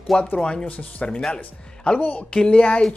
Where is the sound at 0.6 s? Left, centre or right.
Left.